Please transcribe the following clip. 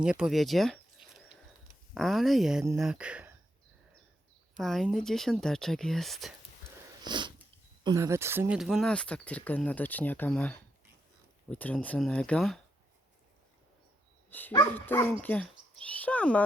Nie powiedzie, ale jednak fajny dziesiąteczek jest. Nawet w sumie dwunastak tylko nadoczniaka ma utrąconego. Świeżuteńkie. Szaman.